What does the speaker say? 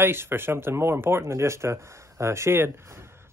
For something more important than just a shed.